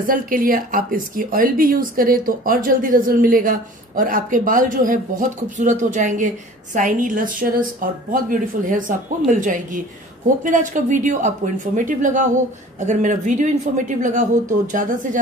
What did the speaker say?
Result के लिए आप इसकी ऑयल भी यूज़ करें तो और जल्दी रिजल्ट मिलेगा और आपके बाल जो है बहुत खूबसूरत हो जाएंगे, शाइनी, लस्चरस और बहुत ब्यूटीफुल हेयर्स आपको मिल जाएगी। होप मेरा आज का वीडियो आपको इन्फॉर्मेटिव लगा हो। अगर मेरा वीडियो इन्फॉर्मेटिव लगा हो तो ज़्यादा से ज़्यादा।